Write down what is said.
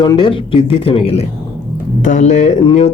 মেরুদণ্ডের বৃদ্ধি থেমে গেলে। তাহলে।